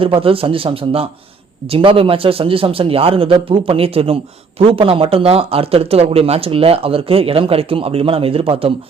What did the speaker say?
எதிர்பார்த்தது சஞ்சு சாம்சன் தான். ஜிம்பாப்வே மேட்ச்சில் சஞ்சு சாம்சன் யாருங்கிறத ப்ரூவ் பண்ணியே தீரணும். ப்ரூவ் பண்ணால் மட்டும்தான் அடுத்தடுத்து வரக்கூடிய மேட்சுகளில் அவருக்கு இடம் கிடைக்கும் அப்படிங்கிற மாதிரி நம்ம எதிர்பார்த்தோம்.